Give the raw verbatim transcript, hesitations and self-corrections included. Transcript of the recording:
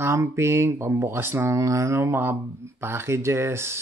Camping, pambukas ng ano, mga packages.